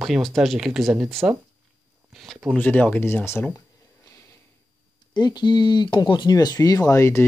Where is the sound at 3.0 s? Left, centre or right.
Left.